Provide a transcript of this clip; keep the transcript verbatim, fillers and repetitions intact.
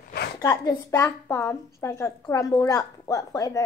Got this bath bomb that got crumbled up. What flavor?